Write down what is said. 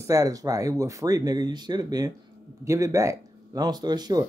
Satisfied. It was free, nigga. You should have been. Give it back. Long story short.